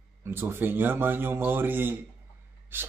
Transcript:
Mtsofenywa manyo mauri.